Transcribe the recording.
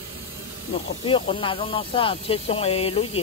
Nyuam qhuav pib qhuav nas zoo no xwb, txhia xyoo es lub 8